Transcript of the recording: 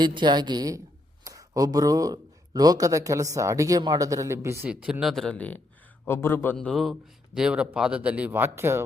ರೀತಿಯಾಗಿ ಒಬ್ಬರು ಲೋಕದ ಕೆಲಸ ಅಡಿಗೆ ಮಾಡೋದ್ರಲ್ಲಿ ಬಿಸಿ ತಿನ್ನೋದ್ರಲ್ಲಿ, ಒಬ್ಬರು ಬಂದು ದೇವರ ಪಾದದಲ್ಲಿ ವಾಕ್ಯ.